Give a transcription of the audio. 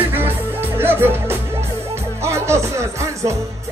Level. All hustlers, hands up.